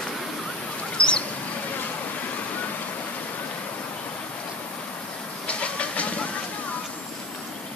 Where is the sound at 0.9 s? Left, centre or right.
Centre.